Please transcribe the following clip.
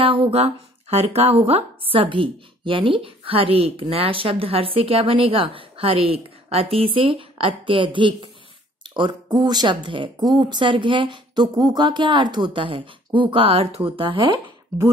होगा? हर का होगा सभी, यानी हर एक। नया शब्द हर से क्या बनेगा? हर एक। अति से अत्यधिक। और कु शब्द है, कु उपसर्ग है, तो कु का क्या अर्थ होता है? कु का अर्थ होता है।